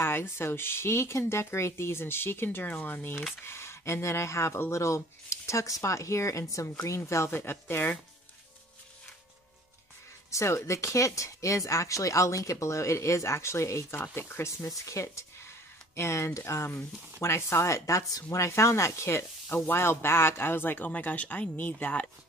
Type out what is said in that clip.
So she can decorate these and she can journal on these. And then I have a little tuck spot here and some green velvet up there. So the kit is actually, I'll link it below. It is actually a Gothic Christmas kit. And when I saw it, that's when I found that kit a while back, I was like, oh my gosh, I need that.